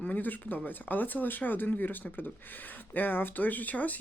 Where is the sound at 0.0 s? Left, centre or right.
Left.